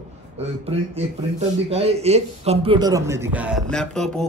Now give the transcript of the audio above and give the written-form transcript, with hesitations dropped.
एक प्रिंटर दिखाए, एक कंप्यूटर हमने दिखाया, लैपटॉप हो।